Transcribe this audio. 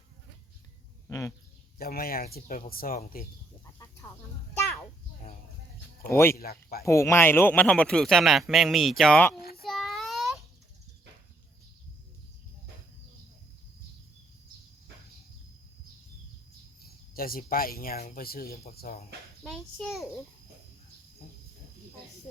เจ้ามาหยังสิไปปากซองติ ไปปากช่องนำเจ้า อ้าว โอ้ย สิลักไป ผูกใหม่ลูก มันฮอดบ่ถืกซ้ำนะ แมงหมี่เจาะ ใช่ เจ้าสิไปอีหยัง ไปซื้อหยังปากซอง ไปซื้อ